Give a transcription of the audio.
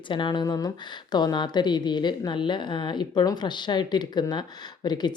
കിച്ചണാണെന്നൊന്നും തോന്നാത്ത രീതിയിൽ നല്ല ഇപ്പോഴും ഫ്രഷായിട്ടിരിക്കുന്ന ഒരു.